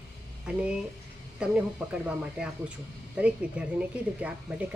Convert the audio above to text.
અને તમને હું પકડવા માટે આપું છું. દરેક વિદ્યાર્થીને કીધું કે આપ બટેકા.